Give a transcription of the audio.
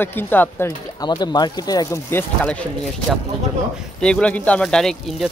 কিন্তু আপনার আমাদের মার্কেটের একদম বেস্ট কালেকশন নিয়ে এসেছি আপনাদের জন্য। তো এগুলো কিন্তু আমরা ডাইরেক্ট ইন্ডিয়া।